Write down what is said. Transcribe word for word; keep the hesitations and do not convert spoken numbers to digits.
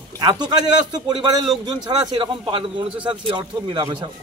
এত কাজে ব্যস্ত পরিবারের লোকজন ছাড়া সেরকম মানুষের সাথে সেই অর্থ মেলামেশা।